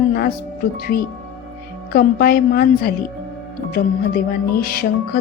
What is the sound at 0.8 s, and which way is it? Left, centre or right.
A woman's voice, left.